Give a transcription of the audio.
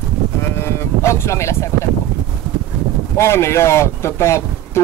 Onko sulla mielessä joku temppu? On joo.